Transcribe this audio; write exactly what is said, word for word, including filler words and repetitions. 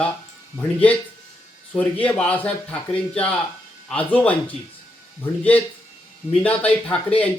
म्हणजेच स्वर्गीय बाळासाहेब ठाकरेंच्या आजोबांचीच, म्हणजेच मीनाताई ठाकरे यांच्या.